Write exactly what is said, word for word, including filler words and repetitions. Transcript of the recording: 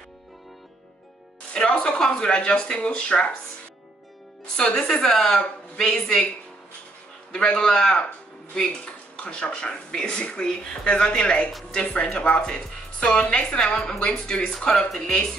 It also comes with adjustable straps. So this is a basic, the regular wig construction, basically. There's nothing like different about it. So next thing I want, I'm going to do is cut off the lace.